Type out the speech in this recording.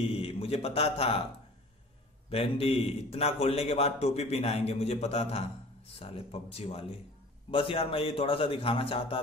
मुझे पता था भेंडी इतना खोलने के बाद टोपी पहनाएंगे, मुझे पता था साले पबजी वाले। बस यार मैं ये थोड़ा सा दिखाना चाहता।